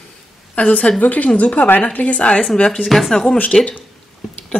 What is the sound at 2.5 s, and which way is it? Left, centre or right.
Speech, left.